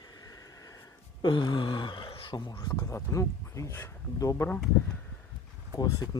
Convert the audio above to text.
Що можу сказати? Ну, річ добра. Косить.